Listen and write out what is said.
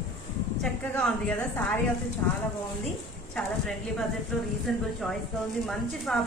చక్కగా ఉంది కదా శారీ అయితే, చాలా బాగుంది. చాలా ఫ్రెండ్లీ బడ్జెట్ లో రీజనబుల్ చాయిస్ గా ఉంది. మంచి.